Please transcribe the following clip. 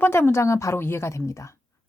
번째 문장은 바로 이해가 됩니다.